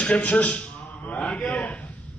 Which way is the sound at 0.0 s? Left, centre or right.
Left.